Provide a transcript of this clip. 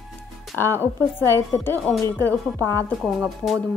உப்பு சேர்த்துட்டு உங்களுக்கு உப்பு பார்த்துக்கோங்க போதுமா.